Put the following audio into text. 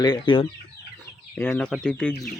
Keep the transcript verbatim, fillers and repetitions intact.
Yun. Ayan, nakatitig.